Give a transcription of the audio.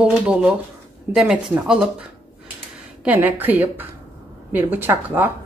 Dolu dolu demetini alıp gene kıyıp bir bıçakla.